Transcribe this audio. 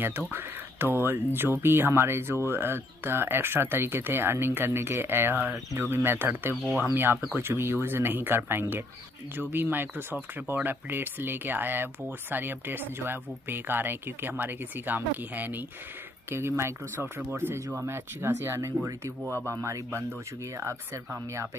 है। तो जो भी हमारे जो एक्स्ट्रा तरीके थे अर्निंग करने के, जो भी मेथड थे, वो हम यहाँ पे कुछ भी यूज़ नहीं कर पाएंगे। जो भी Microsoft report updates लेके आया है वो सारी अपडेट्स जो है वो बेकार हैं, क्योंकि हमारे किसी काम की है नहीं। क्योंकि माइक्रोसॉफ्ट रिपोर्ट से जो हमें अच्छी खासी अर्निंग हो रही थी वो अब हमारी बंद हो चुकी है। अब सिर्फ हम यहाँ पे।